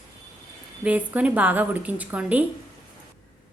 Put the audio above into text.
వేసుకొని బాగా ఉడికించుకోండి.